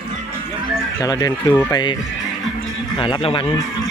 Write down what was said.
เดี๋ยวเราเดินดูไป รับรางวัล